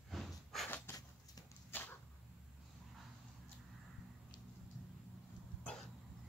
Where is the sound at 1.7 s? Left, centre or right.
Left.